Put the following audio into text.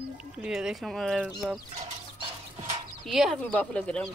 ये देखें हमारा बाप, ये हैप्पी बाप लग रहा है।